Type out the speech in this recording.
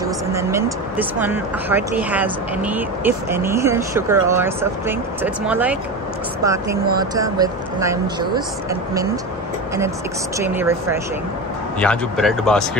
Juice and then mint. This one hardly has any, if any, sugar or soft drink. So it's more like sparkling water with lime juice and mint, and it's extremely refreshing. यहाँ जो bread basket.